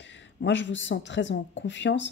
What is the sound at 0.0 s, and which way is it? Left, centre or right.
Speech, left.